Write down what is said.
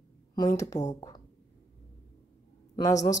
Muito pouco. Nós nos